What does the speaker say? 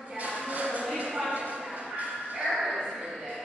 Yeah. Erica was here today.